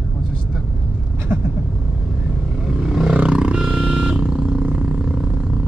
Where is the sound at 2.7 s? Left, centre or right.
Centre.